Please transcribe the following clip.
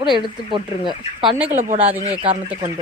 கூட எடுத்து போட்டுருங்க. பண்ணைக்குள்ளே போடாதீங்க எக்காரணத்தை கொண்டு.